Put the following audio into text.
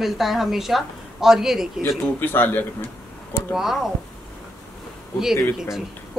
मिलता है हमेशा। और ये देखिए ये 2 पीस आलिया कट में, वाओ, ये देखिए जी।